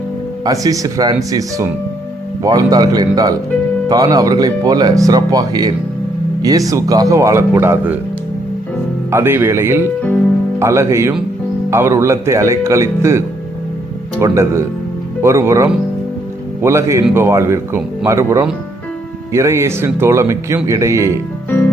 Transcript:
Assisi பிரான்சிஸும் வாழ்ந்தார்கள் என்றால் தான் அவர்களைப் போல சிறப்பாக ஏன் இயேசுக்காக வாழக்கூடாது? அதே வேளையில் அலகையும் அவர் உள்ளத்தை அலைக்கழித்து கொண்டது. ஒருபுறம் உலக இன்ப வாழ்விற்கும் மறுபுறம் இறையேசுவின் தோழமைக்கும் இடையே.